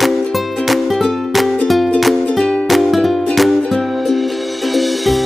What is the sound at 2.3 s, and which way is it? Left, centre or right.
Music, centre.